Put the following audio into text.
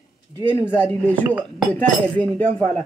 Dieu nous a dit le jour, le temps est venu. Donc voilà.